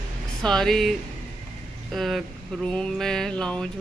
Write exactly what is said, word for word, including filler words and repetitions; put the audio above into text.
सारी रूम में, लाउंज।